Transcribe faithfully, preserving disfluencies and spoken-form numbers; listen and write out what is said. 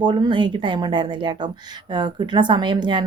പോലും എനിക്ക് ടൈം ഉണ്ടായിരുന്നില്ല കേട്ടോ. കിട്ടുന്ന സമയം ഞാൻ.